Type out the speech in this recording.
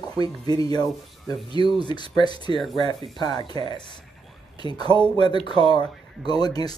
Quick video, the views expressed here at Graphic Podcast. Can cold weather car go against